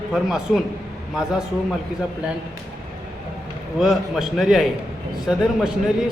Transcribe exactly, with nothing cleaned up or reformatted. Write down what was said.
Firm असून माझा स्वमालकीचा plant व मशिनरी आहे. सदर मशिनरी.